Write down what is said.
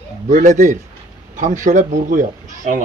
Böyle değil. Tam şöyle burgu yapmış.